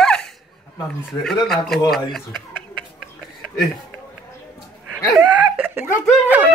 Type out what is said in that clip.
Akpa mi sle. Whether na alcohol I use. Hey. Hey.